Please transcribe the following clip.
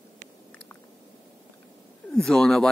Zona.